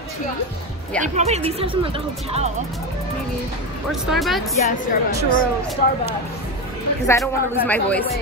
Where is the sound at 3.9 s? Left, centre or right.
Centre.